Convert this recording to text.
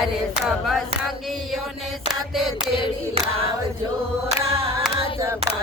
રે સબ સંગીઓને સાથે તેડી લાવજો રાજ.